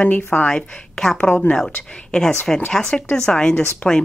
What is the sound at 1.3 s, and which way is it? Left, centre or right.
Speech, left.